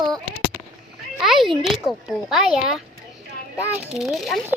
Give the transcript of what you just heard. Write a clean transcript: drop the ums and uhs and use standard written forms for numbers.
Ay, hindi ko po kaya. Dahil ang